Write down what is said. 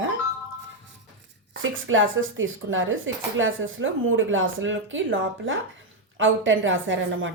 6 glasses తీసుకున్నారు. 6 గ్లాసెస్లో 3 గ్లాసులకి లోపల out అని రాశారన్నమాట.